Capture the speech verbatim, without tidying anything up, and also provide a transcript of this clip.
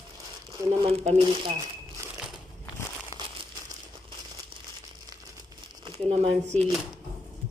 Ito naman paminta. Ito naman sili.